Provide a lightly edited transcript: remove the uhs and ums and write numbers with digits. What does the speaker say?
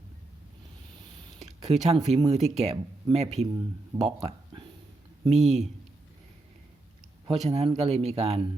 คือช่างฝีมือที่แกะแม่พิมพ์บล็อกอะ มี เพราะฉะนั้นก็เลยมีการ